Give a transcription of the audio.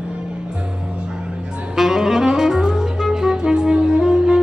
(no speech)